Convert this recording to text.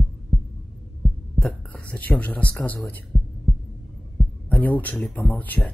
Так зачем же рассказывать? А не лучше ли помолчать?